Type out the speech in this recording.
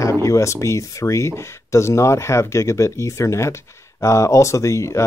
Have USB 3, does not have gigabit Ethernet. Also, the